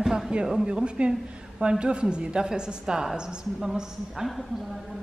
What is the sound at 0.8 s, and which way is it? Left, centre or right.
A woman's voice, right.